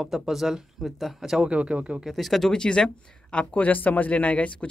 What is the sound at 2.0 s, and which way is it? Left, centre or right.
Speech, centre.